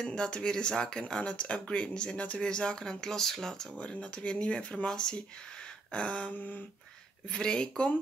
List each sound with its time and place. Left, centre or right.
0.0 s speech: centre
3.8 s speech: left